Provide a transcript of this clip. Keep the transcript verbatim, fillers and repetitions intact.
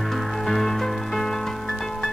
(no speech)